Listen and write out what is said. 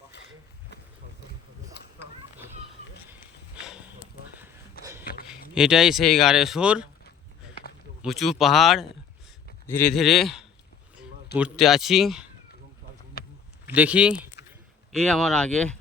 এটাই সেই গারে সওর, উঁচু পাহাড়। ধীরে ধীরে উঠতে আছি, দেখি এই আমার আগে।